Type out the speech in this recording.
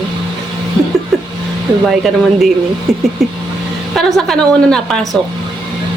May bahay ka naman din eh. Pero saan ka na una napasok?